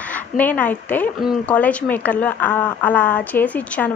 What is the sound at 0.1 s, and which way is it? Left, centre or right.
A woman's voice, centre.